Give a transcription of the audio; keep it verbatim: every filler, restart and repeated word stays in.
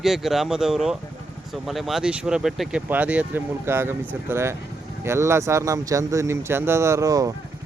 ಗ್ರಾಮದವರು. So Male Mahadeshwara ಬೆಟ್ಟಕ್ಕೆ ಪಾದಯಾತ್ರೆ ಮೂಲಕ ಆಗಮಿಸಿರ್ತಾರೆ ಎಲ್ಲ. ಸರ್, ನಮ್ಮ ಚಂದ ನಿಮ್ಮ ಚಂದದಾರರು.